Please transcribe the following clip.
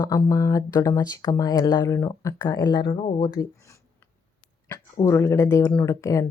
ಅಮ್ಮ, ದೊಡ್ಡಮ್ಮ, ಚಿಕ್ಕಮ್ಮ ಎಲ್ಲರೂ, ಅಕ್ಕ ಎಲ್ಲರೂ ಹೋದ್ವಿ ಊರೊಳಗಡೆ ದೇವ್ರು ನೋಡೋಕ್ಕೆ.